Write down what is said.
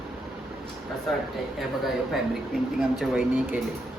कसं वाटतंय? हे बघा, हे फॅब्रिक पेंटिंग आमच्या वहिनी केले.